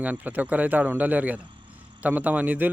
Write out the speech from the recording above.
కానీ ప్రతి ఒక్కరైతే ఆడ ఉండలేరు కదా. తమ తమ నిధులు.